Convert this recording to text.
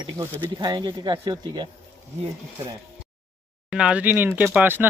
Cutting होते भी दिखाएंगे कि कैसे होती है। ये इस तरह। नाजरीन, इनके पास ना।